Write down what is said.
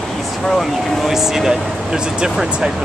East Harlem, you can really see that there's a different type of